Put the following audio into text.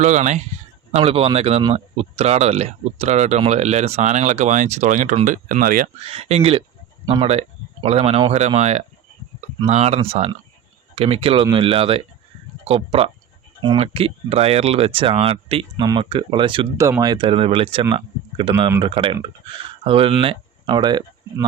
വ്ലോഗാണേ. നമ്മളിപ്പോൾ വന്നേക്കുന്നത് ഉത്രാടമല്ലേ. ഉത്രാടമായിട്ട് നമ്മൾ എല്ലാവരും സാധനങ്ങളൊക്കെ വാങ്ങിച്ച് തുടങ്ങിയിട്ടുണ്ട് എന്നറിയാം. എങ്കിലും നമ്മുടെ വളരെ മനോഹരമായ നാടൻ സാധനം, കെമിക്കലുകളൊന്നും ഇല്ലാതെ കൊപ്ര ഉണക്കി ഡ്രയറിൽ വെച്ച് ആട്ടി നമുക്ക് വളരെ ശുദ്ധമായി തരുന്ന വെളിച്ചെണ്ണ കിട്ടുന്ന നമ്മുടെ കടയുണ്ട്. അതുപോലെ തന്നെ അവിടെ.